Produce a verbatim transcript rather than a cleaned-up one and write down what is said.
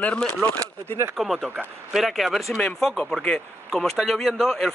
Ponerme los calcetines como toca. Espera que a ver si me enfoco, porque como está lloviendo, el